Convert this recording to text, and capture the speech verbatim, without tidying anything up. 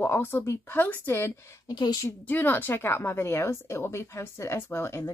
Will also be posted in case you do not check out my videos. It will be posted as well in the